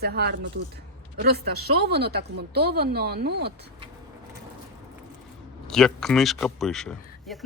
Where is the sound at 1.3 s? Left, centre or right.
Right.